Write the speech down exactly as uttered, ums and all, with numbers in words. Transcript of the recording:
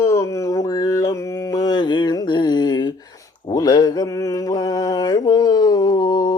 உள்ளம் மகிழ்ந்து உலகம் வாழ்வோம்.